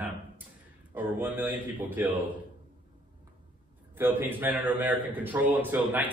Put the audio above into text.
Over 1 million people killed. Philippines remained under American control until